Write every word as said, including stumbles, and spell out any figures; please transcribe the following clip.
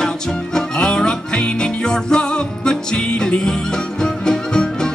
Or a pain in your rubber tea.